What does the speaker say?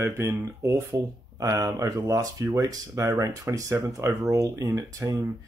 They've been awful over the last few weeks. They are ranked 27th overall in team